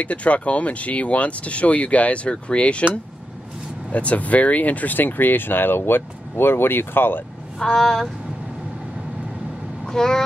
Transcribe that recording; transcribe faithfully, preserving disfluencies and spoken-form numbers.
Take the truck home, and she wants to show you guys her creation. That's a very interesting creation, Isla. What, what, what do you call it? Uh, corn.